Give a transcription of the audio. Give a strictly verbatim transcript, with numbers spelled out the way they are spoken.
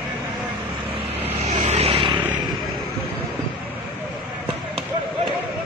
(no speech)